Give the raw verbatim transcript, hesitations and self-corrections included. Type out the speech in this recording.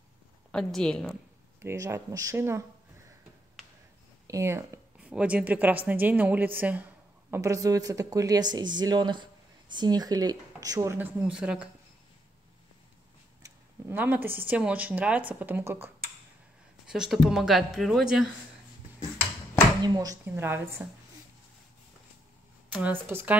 Отдельно. Приезжает машина, и в один прекрасный день на улице образуется такой лес из зеленых, синих или черных мусорок. Нам эта система очень нравится, потому как все, что помогает природе, не может не нравиться. Спускаем.